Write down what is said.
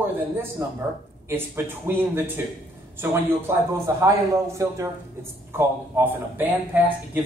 Than this number, it's between the two. So when you apply both a high and low filter, it's called often a bandpass. It gives